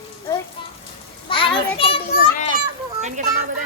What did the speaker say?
કેમ કે તમારે બધા.